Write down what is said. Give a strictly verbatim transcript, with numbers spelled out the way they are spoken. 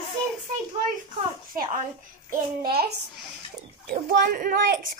Since they both can't fit on in this, one likes.